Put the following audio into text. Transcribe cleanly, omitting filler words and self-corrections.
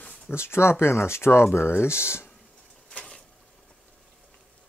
Let's drop in our strawberries.